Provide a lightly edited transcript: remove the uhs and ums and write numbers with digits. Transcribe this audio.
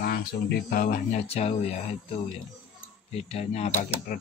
Langsung di bawahnya jauh ya, itu ya bedanya pakai.